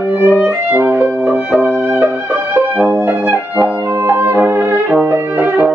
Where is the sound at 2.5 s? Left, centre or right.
Right.